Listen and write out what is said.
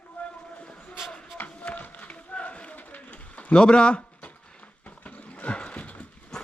Dobra.